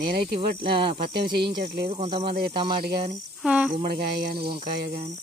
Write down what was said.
నేనైతే పత్యం చేయించట్లేదు. కొంతమంది టమాటా కానీ, గుమ్మడికాయ కానీ, వంకాయ కానీ.